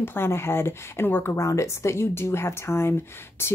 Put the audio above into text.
Plan ahead and work around it so that you do have time to